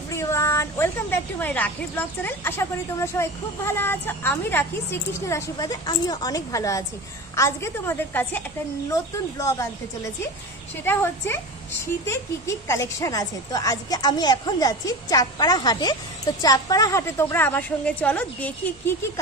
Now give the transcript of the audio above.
Everyone, welcome back to my Rakhi blog channel. আশা করি তোমরা সবাই খুব ভালো আছো। আমি রাখি, শ্রীকৃষ্ণের আশীর্বাদে আমিও অনেক ভালো আছি। আজকে তোমাদের কাছে একটা নতুন ব্লগ আনতে চলেছি, সেটা হচ্ছে শীতে কি কি কালেকশন আছে। তো আজকে আমি এখন যাচ্ছি চাঁদপাড়া হাটে। তো চাঁদপাড়া হাটে তোমরা আমার সঙ্গে চলো, দেখি কি কি।